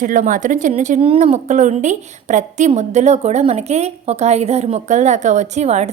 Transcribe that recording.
మాత్రం చిన్న చిన్న ముక్కలు ఉండి ప్రతి ముద్దలో కూడా మనకి ఒక 5-6 ముక్కల దాకా వచ్చి వాటి.